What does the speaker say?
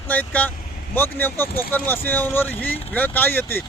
नाहीत का? मग नेमकं कोकणवासियांवर ही वेळ काय येते?